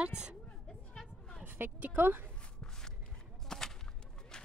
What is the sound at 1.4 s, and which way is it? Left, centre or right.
Speech, right.